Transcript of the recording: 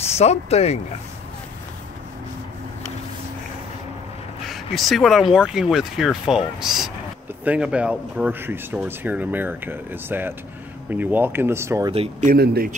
Something. You see what I'm working with here, folks. The thing about grocery stores here in America is that when you walk in the store, they inundate